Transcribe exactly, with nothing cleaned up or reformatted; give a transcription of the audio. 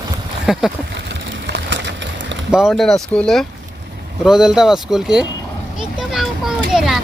బాగుండే నా స్కూల్? రోజు వెళ్తావా స్కూల్కి?